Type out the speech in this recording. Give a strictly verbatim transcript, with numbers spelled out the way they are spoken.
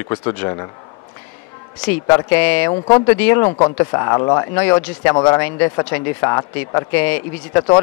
Di questo genere. Sì, perché un conto è dirlo, un conto è farlo. Noi oggi stiamo veramente facendo i fatti, perché i visitatori